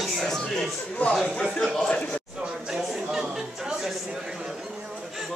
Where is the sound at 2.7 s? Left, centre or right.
Centre.